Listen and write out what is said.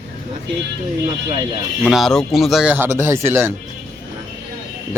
আজকে এই তো এইমাত্র আইলাম। মানে আরও কোনো জায়গায় হাট দেখাইছিলেন? না।